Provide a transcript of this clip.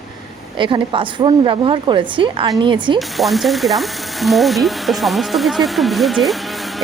এখানে পাঁচফোড়ন ব্যবহার করেছি আর নিয়েছি 50 গ্রাম মৌরি। তো সমস্ত কিছু একটু ভেজে।